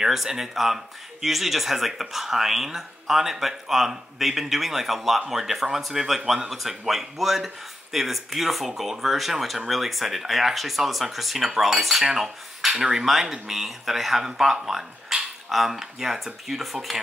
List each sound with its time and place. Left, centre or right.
0.0 s speech: centre